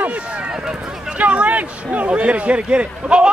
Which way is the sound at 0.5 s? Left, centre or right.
Centre.